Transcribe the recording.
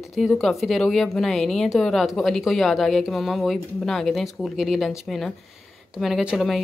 थी, तो काफ़ी देर हो गई अब बनाए नहीं है। तो रात को अली को याद आ गया कि मम्मा वही बना के दें स्कूल के लिए लंच में ना, तो मैंने कहा चलो मैं।